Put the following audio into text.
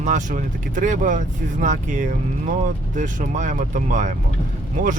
На що вони такі треба, ці знаки, но те, що маємо, то маємо. Може.